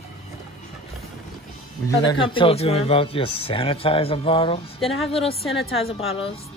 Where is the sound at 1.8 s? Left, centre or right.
Centre.